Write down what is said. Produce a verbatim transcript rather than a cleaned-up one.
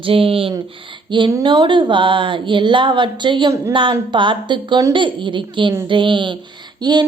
என்னோடு வா, எல்லாவற்றையும் நான் பார்த்து கொண்டு இருக்கின்றேன். என்.